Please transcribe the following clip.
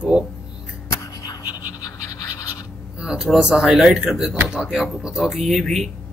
को थोड़ा सा हाईलाइट कर देता हूँ ताकि आपको पता हो कि ये भी।